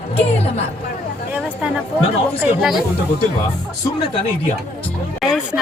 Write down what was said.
ದೇವಸ್ಥಾನ ಪೋದು ಬೊಕ್ಕ ಇಲ್ಲಗ್. ಅಂತ ಗೊತ್ತಿಲ್ವಾ? ಸುಮ್ನೆ ತಾನೇ ಇದೆಯಾ? ಗೈಸ್.